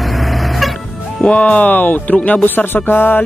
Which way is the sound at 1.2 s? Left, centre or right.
Left.